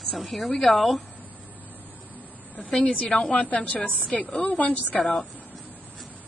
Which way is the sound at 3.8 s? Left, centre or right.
Left.